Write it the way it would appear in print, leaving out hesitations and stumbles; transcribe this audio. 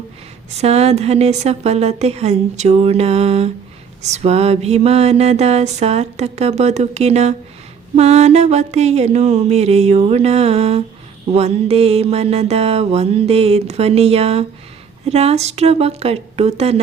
ಸಾಧನೆ ಸಫಲತೆ ಹಂಚೋಣ. ಸ್ವಾಭಿಮಾನದ ಸಾರ್ಥಕ ಬದುಕಿನ ಮಾನವತೆಯನ್ನು ಮೆರೆಯೋಣ. ಒಂದೇ ಮನದ ಒಂದೇ ಧ್ವನಿಯ ರಾಷ್ಟ್ರವ ಕಟ್ಟುತನ.